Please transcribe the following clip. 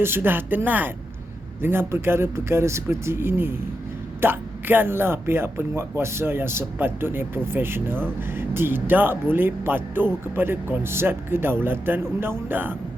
Sudah tenat dengan perkara-perkara seperti ini. Takkanlah pihak penguatkuasa yang sepatutnya profesional tidak boleh patuh kepada konsep kedaulatan undang-undang.